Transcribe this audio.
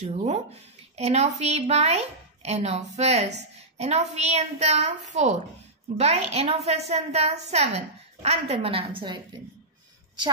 To N of E by N of S. N of E ఎంత? 4 by N of S ఎంత? 7. అంతే, మన answer అయిపోయింది.